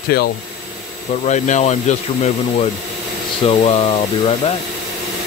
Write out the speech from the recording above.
Tail, but right now I'm just removing wood. So I'll be right back.